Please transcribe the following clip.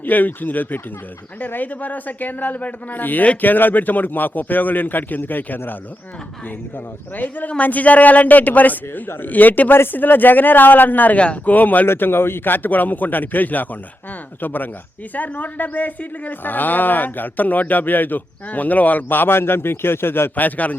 ఏమి ఇచ్చింది లేదు, పెట్టింది లేదు. అంటే రైతు భరోసా కేంద్రాలు పెడుతున్నాడు. ఏ కేంద్రాలు పెడితే మనకు మాకు ఉపయోగం లేని కాడికి ఎందుకు ఈ కేంద్రాలు? ఎందుకు అనవసరం? రైతులకు మంచి జరగాలంటే ఎట్టి పరిస్థితుల్లో జగనే రావాలంటున్నారుగా. ఎందుకో మళ్ళీ వచ్చాం ఈ కార్తీ కూడా అమ్ముకుంటాను పేజ్ లేకుండా శుభ్రంగా. ఈసారి 175 సీట్లు గెలుస్తారు. గళ్త 175. ముందర వాళ్ళ బాబాని చంపిన కేసు అది పరిష్కారం.